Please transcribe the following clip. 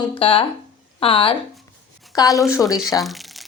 লঙ্কা আর কালো সরিষা।